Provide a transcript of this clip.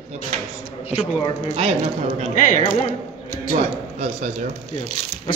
That's close. Triple R. I have no power gun. Hey, I got one. What? Oh, the size 0? Yeah.